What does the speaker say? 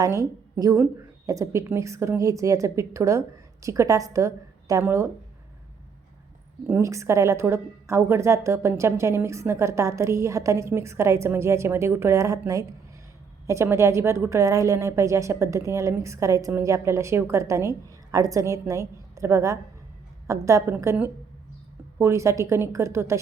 पाणी घेऊन याचं पीठ मिक्स करून घ्यायचं. याचं पीठ थोडं चिकट असतं, त्यामुळं मिक्स करायला थोडं अवघड जातं, पण चमच्याने मिक्स न करता तरीही हातानेच मिक्स करायचं, म्हणजे याच्यामध्ये गुठळ्या राहत नाहीत. याच्यामध्ये अजिबात गुठळ्या राहिल्या नाही पाहिजे, अशा पद्धतीने याला मिक्स करायचं, म्हणजे आपल्याला शेव करताना अडचण येत नाही. तर बघा, अगदा आपण पोळीसाठी कणिक करतो.